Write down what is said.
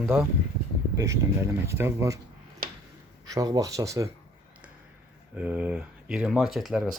5 nömrəli məktəb var. Uşaq bağçası, iri marketlər və.